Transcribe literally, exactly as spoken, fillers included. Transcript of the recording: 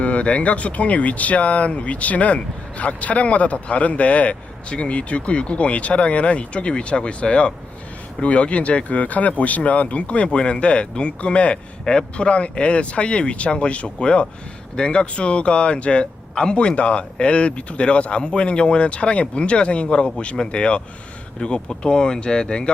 그 냉각수 통이 위치한 위치는 각 차량마다 다 다른데 지금 이 듀크 육구공 이 차량에는 이쪽에 위치하고 있어요. 그리고 여기 이제 그 칸을 보시면 눈금이 보이는데 눈금에 F랑 L 사이에 위치한 것이 좋고요. 냉각수가 이제 안 보인다, L 밑으로 내려가서 안 보이는 경우에는 차량에 문제가 생긴 거라고 보시면 돼요. 그리고 보통 이제 냉각